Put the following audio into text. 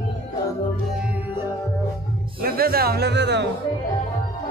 Lebedam, lebedam.